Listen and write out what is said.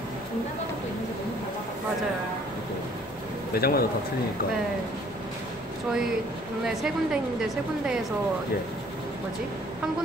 동네마다 또 있는데 너무 달라가지고. 맞아요. 그리고 매장마다 다 틀리니까. 네. 저희 동네 세 군데 있는데 세 군데에서 예. 뭐지? 한